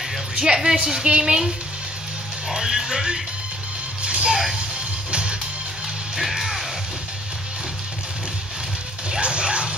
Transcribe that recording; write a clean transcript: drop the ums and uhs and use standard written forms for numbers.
Jet versus Gaming. Are you ready? Fight!